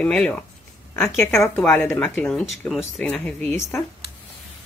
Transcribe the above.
Melhor. Aqui aquela toalha demaquilante que eu mostrei na revista.